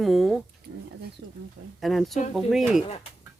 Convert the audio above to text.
หมู เอาจังซุปมันก่อน อันนั้นซุปบักมี่